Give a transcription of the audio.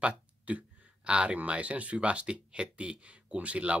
Äärimmäisen syvästi heti, kun sillä.